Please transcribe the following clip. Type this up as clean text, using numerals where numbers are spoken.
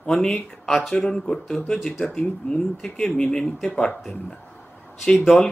অনেক আচরণ করতে হতো যেটা তিনি মন থেকে মেনে নিতে পারতেন না। সেই দল।